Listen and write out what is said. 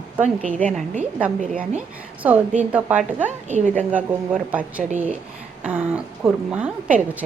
మొత్తం ఇంకా ఇదేనండి దమ్ బిర్యానీ. సో దీంతో పాటుగా ఈ విధంగా గోంగూర పచ్చడి, కుర్మా, పెరుగు.